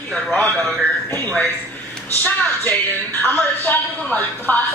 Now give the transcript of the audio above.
He's a raw dogger. Anyways, shout out Jaden. I'm gonna shout him like 5